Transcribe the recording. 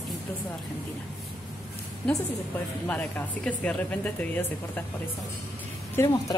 Incluso de Argentina. No sé si se puede filmar acá, así que si de repente este video se corta es por eso. Quiero mostrar.